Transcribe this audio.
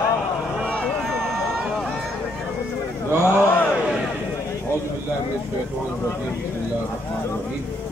أعوذ بالله من الشيطان الرجيم. بسم الله الرحمن الرحيم.